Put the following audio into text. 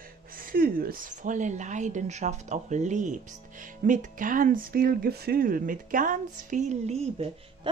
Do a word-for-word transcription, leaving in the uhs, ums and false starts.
Fühlst, voller Leidenschaft auch lebst, mit ganz viel Gefühl, mit ganz viel Liebe.